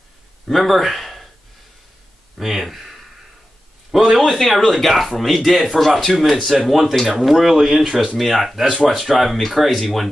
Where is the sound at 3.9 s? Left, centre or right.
Centre.